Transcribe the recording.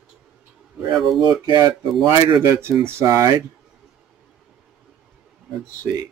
We have a look at the lighter that's inside. Let's see.